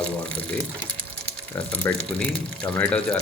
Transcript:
బాగుంటుంది. రసం పెట్టుకుని టమాటో చారు.